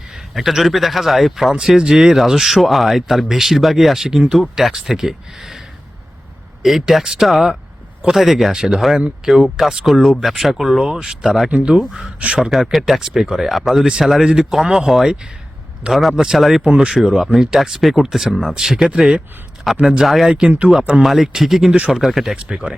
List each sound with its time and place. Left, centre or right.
0.1 s speech: centre
1.5 s speech: centre
7.3 s speech: centre
11.4 s speech: right
11.8 s speech: centre
12.0 s speech: right
12.4 s speech: centre